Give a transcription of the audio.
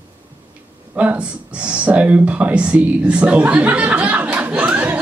That's so Pisces of you.